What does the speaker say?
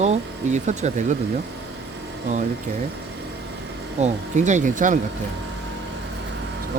이게 터치가 되거든요. 이렇게 굉장히 괜찮은 것 같아요.